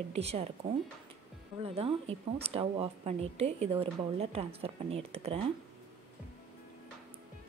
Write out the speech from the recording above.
ரெட்டிஷாக இருக்கும். அவ்வளோதான். இப்போ ஸ்டவ் ஆஃப் பண்ணிவிட்டு இதை ஒரு பவுலில் ட்ரான்ஸ்ஃபர் பண்ணி எடுத்துக்கிறேன்.